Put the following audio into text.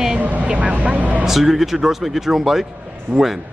Get my own bike. So you're going to get your endorsement, get your own bike? Yes. When?